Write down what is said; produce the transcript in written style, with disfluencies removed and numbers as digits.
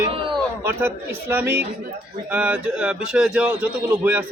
অর্থাৎ ইসলামিক বিষয়ে যতগুলো বই আছে।